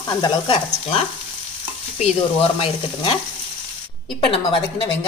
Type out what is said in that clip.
அந்த அளவுக்கு அரைச்சிக்கலாம். இப்போ இது ஒரு ஓரமாக இருக்கட்டுங்க. இப்போ நம்ம வதக்கின வெங்காயம்.